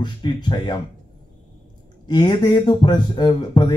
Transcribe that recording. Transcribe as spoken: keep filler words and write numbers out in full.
പുഷ്ടിക്ഷയം. ഏതേതു പ്രദേശ.